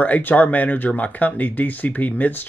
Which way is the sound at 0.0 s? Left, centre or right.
Left.